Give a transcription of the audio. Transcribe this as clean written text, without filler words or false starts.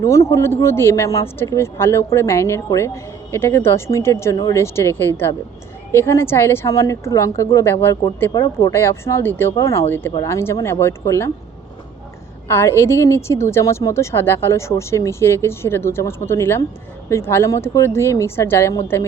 নুন হলুদ গুঁড়ো দিয়ে মাছটাকে বেশ ভালো করে ম্যারিনেট করে এটাকে 10 মিনিটের জন্য রেস্টে রেখে দিতে হবে। এখানে চাইলে সামান্য একটু লঙ্কা গুঁড়ো ব্যবহার করতে পারো, পুরোটাই অপশনাল, দিতেও পারো নাও দিতে পারো। আমি যেমন অ্যাভয়েড করলাম। আর এদিকে নিচ্ছি 2 চামচ মতো সাদা কালো সর্ষে মিশিয়ে রেখেছি, সেটা 2 চামচ মতো নিলাম। বেশ ভালো মতো করে ধুয়ে মিক্সার জারের মধ্যে আমি